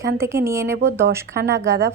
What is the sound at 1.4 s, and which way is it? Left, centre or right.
Speech, right.